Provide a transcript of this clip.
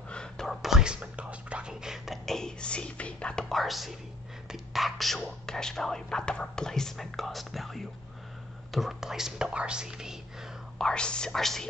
The replacement cost. We're talking the ACV, not the RCV. The actual cash value, not the replacement cost value. The replacement, the RCV, RC,